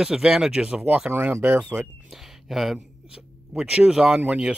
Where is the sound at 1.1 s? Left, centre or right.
Right.